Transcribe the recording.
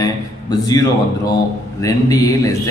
இப்போ 0 வந்துடும். 2 a less.